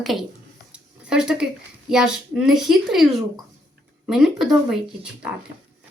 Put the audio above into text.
Окей. Все ж таки, я ж не хитрий жук. Мені подобається читати.